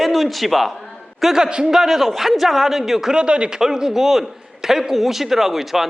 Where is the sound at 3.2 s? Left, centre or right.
Right.